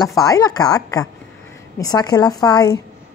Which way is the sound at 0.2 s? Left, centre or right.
Centre.